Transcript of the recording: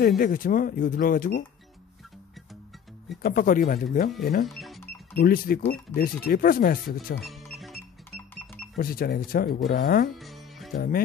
인데 그렇지만 이거 눌러가지고 깜빡거리게 만들고요. 얘는 놀릴 수도 있고 내릴 수 있죠. 이 플러스 마이너스, 그쵸? 볼 수 있잖아요. 그쵸? 요거랑 그 다음에.